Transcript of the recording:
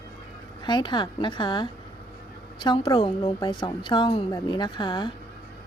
ให้ถักนะคะ ช่องโปร่งลงไป2ช่องแบบนี้นะคะ